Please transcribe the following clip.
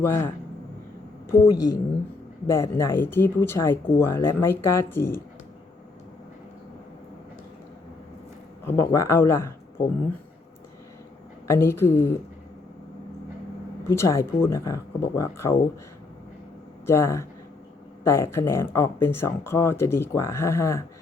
ว่า ผู้หญิงแบบไหนที่ผู้ชายกลัวและไม่กล้าจีบ เขาบอกว่าเอาล่ะผม อันนี้คือ ผู้ชายพูดนะคะ เขาบอกว่าเขาจะแตกแขนงออกเป็น2ข้อจะดีกว่า 55